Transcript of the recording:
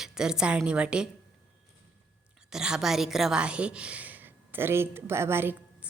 तर चाळणी वाटे. तर हा बारीक रवा आहे. तर एक बारीक.